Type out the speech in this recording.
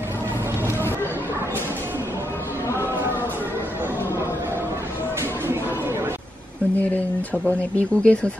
오늘은 저번에 미국에서